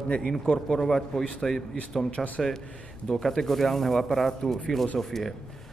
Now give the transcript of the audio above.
Inkorporovať po istom čase do kategoriálneho aparátu filozofie.